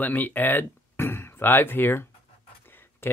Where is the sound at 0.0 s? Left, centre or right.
Left.